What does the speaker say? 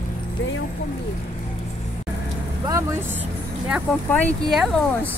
Venham comigo. Vamos, me acompanhe que é longe.